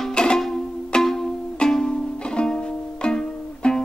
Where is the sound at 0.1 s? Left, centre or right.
Left.